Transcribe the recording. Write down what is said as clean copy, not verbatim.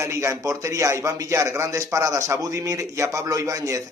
Liga. En portería, Iván Villar, grandes paradas a Budimir y a Pablo Ibáñez.